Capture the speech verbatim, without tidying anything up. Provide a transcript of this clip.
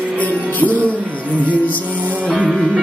And you're in his arms.